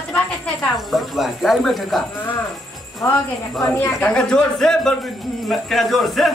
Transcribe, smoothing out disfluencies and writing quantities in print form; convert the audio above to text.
बचबा के ठेकाउ। बचवा के आई में ठेका। हां भ गेल कनिया के। काका जोर से, बड़ केना जोर से।